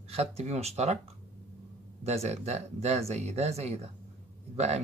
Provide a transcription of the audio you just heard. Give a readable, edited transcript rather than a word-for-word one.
خدت B مشترك، ده زائد ده، ده زي ده زي ده، يتبقى.